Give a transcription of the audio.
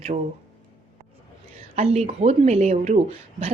ಅಲ್ಲಿಗೆ ಹೋದ್ಮೇಲೆ ಅವರು.